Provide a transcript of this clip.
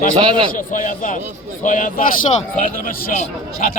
6000, 6000, 6500, 6500, 7।